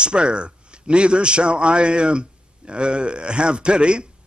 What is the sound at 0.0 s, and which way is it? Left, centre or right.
A man's voice, right.